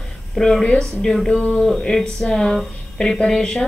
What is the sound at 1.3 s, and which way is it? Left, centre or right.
Speech, left.